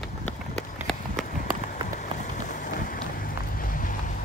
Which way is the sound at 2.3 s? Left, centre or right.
Left.